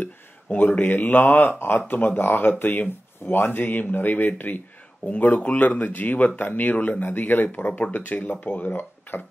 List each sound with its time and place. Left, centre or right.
0.5 s speech: left